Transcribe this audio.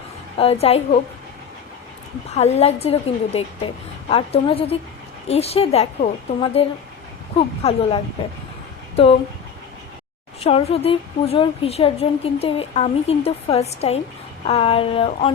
যাই হোক, ভাল লাগছিল কিন্তু দেখতে। আর তোমরা যদি এসে দেখো তোমাদের খুব ভালো লাগবে। তো সরস্বতী পুজোর বিসর্জন কিন্তু আমি কিন্তু ফার্স্ট টাইম। আর।